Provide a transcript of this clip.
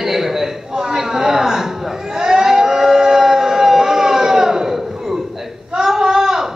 Neighborhood. Oh my God. Go home!